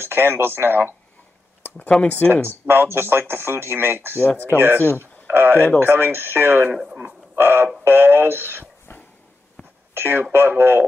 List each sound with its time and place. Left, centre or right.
0.0 s speech: right
1.9 s speech: left
2.6 s speech: right
6.7 s speech: centre
7.3 s speech: right
9.9 s speech: right